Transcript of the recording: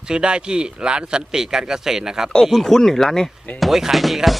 ซื้อได้ที่ร้านสันติการเกษตรนะครับ โอ้คุ้นๆนี่ร้านนี้ โอ้ยขายดีครับ